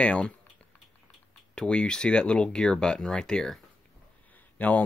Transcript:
Down to where you see that little gear button right there. Now on